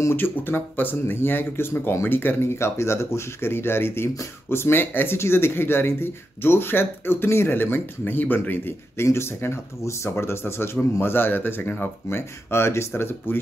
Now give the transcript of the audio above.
मुझे उतना पसंद नहीं आया क्योंकि उसमें कॉमेडी करने की काफ़ी ज़्यादा कोशिश करी जा रही थी, उसमें ऐसी चीज़ें दिखाई जा रही थी जो शायद उतनी रेलेवेंट नहीं बन रही थी। लेकिन जो सेकंड हाफ था वो ज़बरदस्त था, सच में मज़ा आ जाता है सेकंड हाफ में, जिस तरह से पूरी।